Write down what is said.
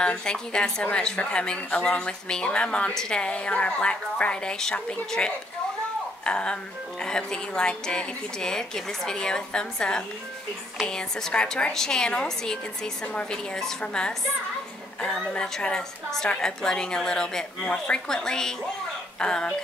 Thank you guys so much for coming along with me and my mom today on our Black Friday shopping trip. I hope that you liked it. If you did, give this video a thumbs up and subscribe to our channel so you can see some more videos from us. I'm going to try to start uploading a little bit more frequently. I'm